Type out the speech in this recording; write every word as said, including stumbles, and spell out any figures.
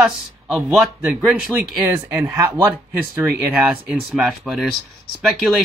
Of what the Grinch leak is and ha- what history it has in Smash Brothers speculation.